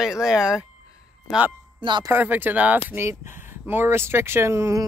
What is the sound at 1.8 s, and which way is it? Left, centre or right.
Speech, right.